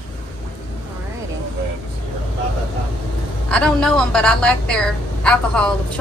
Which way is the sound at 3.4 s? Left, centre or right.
Centre.